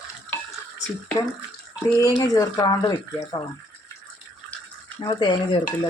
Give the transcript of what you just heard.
Chicken തേങ്ങ ചേർക്കാണ്ട് വെക്കുക കേട്ടോ. ഞങ്ങൾ തേങ്ങ ചേർക്കില്ല.